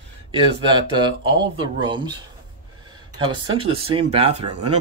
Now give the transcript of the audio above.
Is that all of the rooms have essentially the same bathroom. I know